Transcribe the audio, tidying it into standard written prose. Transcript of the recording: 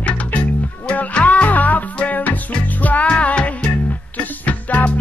Well, I have friends who try to stop.